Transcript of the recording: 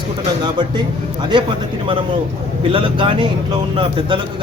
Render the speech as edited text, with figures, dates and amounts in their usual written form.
చేసుకుంటున్నాం కాబట్టి అదే పద్ధతిని మనము పిల్లలకు కానీ ఇంట్లో ఉన్న పెద్దలకు.